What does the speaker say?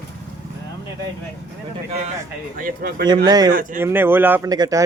અમને ટાઈટ ભાઈ. બટાકા અહીંયા થોડાક. એમ નહીં, એમ નહીં, ઓલા આપણને કે.